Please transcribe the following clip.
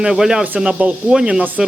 Валявся на балконі на.